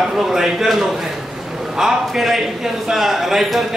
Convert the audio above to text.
आप लोग राइटर लोग हैं, आपके राइट के अनुसार, राइटर के।